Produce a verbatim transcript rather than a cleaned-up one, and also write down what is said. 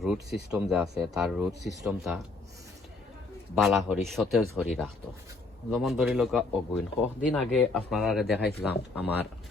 Root system যে আছে, তার রুট সিস্টেমটা বালা হরি সতেজ হরি রাখতো। যেমন ধরি লোক অগুইন, কদিন আগে আপনারা দেখাইছিলাম আমার।